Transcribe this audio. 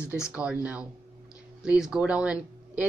This card now. Please go down and